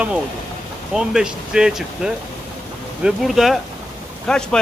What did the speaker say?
Oldu. 15 litreye çıktı. Ve burada kaç